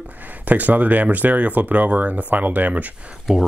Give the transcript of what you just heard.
Takes another damage there, you'll flip it over, and the final damage will